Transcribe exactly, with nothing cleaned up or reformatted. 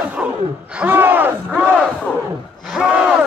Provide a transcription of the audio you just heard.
Jos grosso! Jos!